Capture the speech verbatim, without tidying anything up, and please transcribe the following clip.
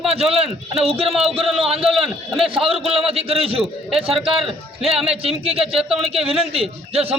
જ્વલન અને ઉગ્રમાં ઉગ્રનું આંદોલન અમે સાવરકુંડલામાંથી કરીશું. એ સરકારને અમે ચીમકી કે ચેતવણી કે વિનંતી જે.